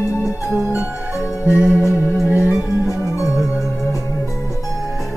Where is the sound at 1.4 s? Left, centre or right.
Right.